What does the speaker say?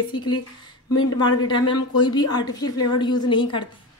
Basically mint margarita में हम कोई भी artificial flavour use नहीं करते।